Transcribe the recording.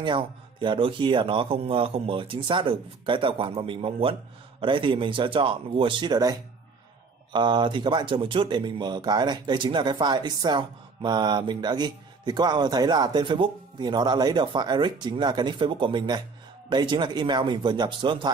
Nhau thì đôi khi là nó không mở chính xác được cái tài khoản mà mình mong muốn. Ở đây thì mình sẽ chọn Google Sheet ở đây. Thì các bạn chờ một chút để mình mở cái này. Đây chính là cái file Excel mà mình đã ghi. Thì các bạn thấy là tên Facebook thì nó đã lấy được Phạm Eric, chính là cái nick Facebook của mình này. Đây chính là cái email mình vừa nhập, số điện thoại.